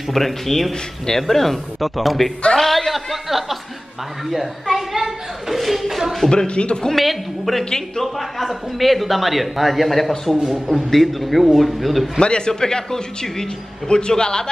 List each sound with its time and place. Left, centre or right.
0.1 s a man's voice: centre
4.7 s a man's voice: centre
6.3 s speech: left
6.9 s a man's voice: centre
12.2 s a man's voice: left
13.8 s a man's voice: left